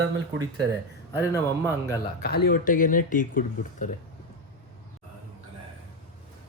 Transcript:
ಆದ್ಮೇಲೆ ಕುಡಿತಾರೆ. ಆದರೆ ನಮ್ಮಮ್ಮ ಹಂಗಲ್ಲ, ಖಾಲಿ ಹೊಟ್ಟೆಗೇನೆ ಟೀ ಕುಡ್ಬಿಡ್ತಾರೆ.